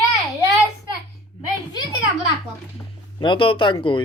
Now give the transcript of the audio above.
Nie, jeszcze benzyny zabrakło. No to tankuj.